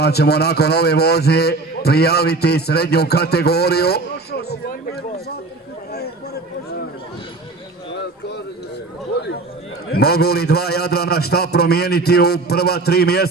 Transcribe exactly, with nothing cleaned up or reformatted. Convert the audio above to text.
Ćemo nakon ove vožnje prijaviti srednju kategoriju. Mogu li dva Jadrana šta promijeniti u prva tri mjesta?